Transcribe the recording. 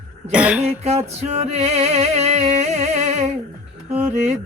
জালে কাছরে ওরে।